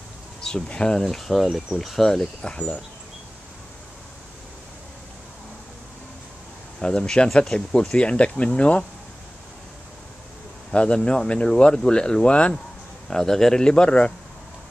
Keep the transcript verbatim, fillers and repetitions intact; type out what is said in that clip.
سبحان الخالق، والخالق أحلى. هذا مشان فتحي بيقول في عندك منه هذا النوع من الورد والألوان، هذا غير اللي برا.